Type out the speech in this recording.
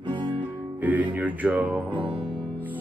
In your jaws.